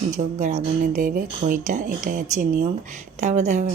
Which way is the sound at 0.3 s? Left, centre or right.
Right.